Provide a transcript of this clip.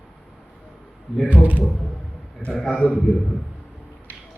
লেখক পত্র, একটা কাগজ বের হয়।